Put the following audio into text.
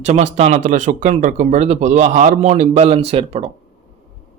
பஞ்சமஸ்தானத்தில் சுக்கிரன் இருக்கும் பொழுது பொதுவாக ஹார்மோன் இம்பேலன்ஸ் ஏற்படும்.